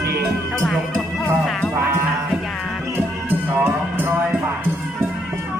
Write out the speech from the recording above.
ถวายหลวงพ่อขาววัดปากพยา 200 บาท